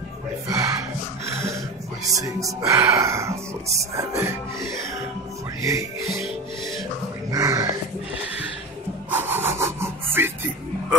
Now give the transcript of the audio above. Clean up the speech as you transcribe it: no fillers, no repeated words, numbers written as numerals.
45, 46, 47, 48, 49, 50.